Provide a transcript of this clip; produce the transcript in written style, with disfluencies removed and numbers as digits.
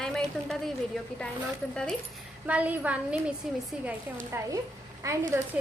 Time అవుతుంటుంది, వీడియోకి time అవుతుంటుంది, మళ్ళీ ఇవన్నీ మిస్సీగా అయితే ఉంటాయి. అండ్ ఇది వచ్చేసి.